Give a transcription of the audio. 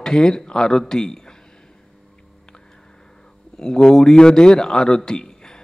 মঠের আরতি, গৌড়ীয়দের আরতি।